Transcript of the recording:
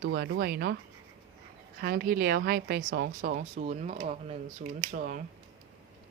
ตัวด้วยเนาะ ครั้งที่แล้วให้ไป220มาออก102